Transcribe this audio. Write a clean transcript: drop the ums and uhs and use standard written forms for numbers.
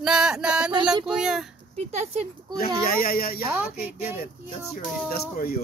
Na ano lang, kuya. Pitasin, kuya. Yeah. Okay, get it. Thank you That's for you.